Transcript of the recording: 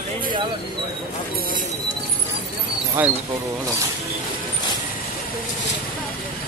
હા, ઉતરો, હલો.